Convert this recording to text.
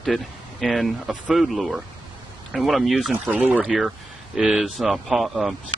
It in a food lure. And what I'm using for lure here is